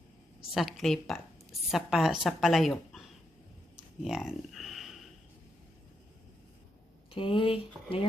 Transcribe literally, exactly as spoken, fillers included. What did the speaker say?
Sa clay pot. Sa, pa, sa palayok. Yan. Okay. Ngayon.